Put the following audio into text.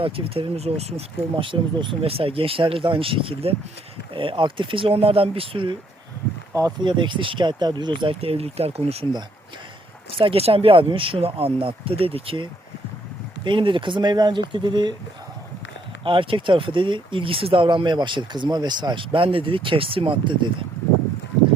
Aktivitelerimiz olsun, futbol maçlarımız olsun vesaire. Gençlerde de aynı şekilde aktifiz. Onlardan bir sürü artı ya da eksi şikayetler duyuyoruz. Özellikle evlilikler konusunda. Mesela geçen bir abimiz şunu anlattı. Dedi ki benim dedi kızım evlenecekti dedi. Erkek tarafı dedi ilgisiz davranmaya başladı kızıma vesaire. Ben de dedi kestim attı dedi.